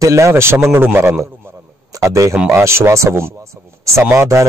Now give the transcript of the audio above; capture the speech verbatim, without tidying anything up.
മറ്റെല്ലാ വിഷമങ്ങളും മറന്ന് അദ്ദേഹം ആശ്വാസവും സമാധാന.